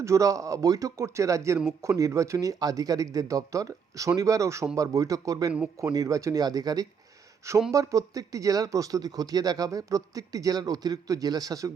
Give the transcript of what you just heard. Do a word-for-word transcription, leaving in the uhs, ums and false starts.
জোড়া বৈঠক করছে রাজ্যের মুখ্য নির্বাচনী আধিকারিকদের দপ্তর। শনিবার ও সোমবার বৈঠক করবেন মুখ্য নির্বাচনী আধিকারিক। সোমবার প্রত্যেকটি জেলার প্রস্তুতি খতিয়ে দেখাবে। প্রত্যেকটি জেলার অতিরিক্ত জেলা শাসক।